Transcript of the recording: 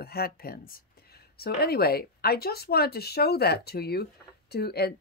With hatpins. So anyway, I just wanted to show that to you.